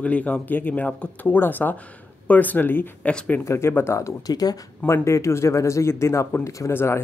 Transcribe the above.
के लिए काम किया कि मैं आपको थोड़ा सा पर्सनली एक्सप्लेन करके बता दूं, ठीक है। Monday, Tuesday, Wednesday, ये दिन आपको लिखे हुए नजर आ रहे।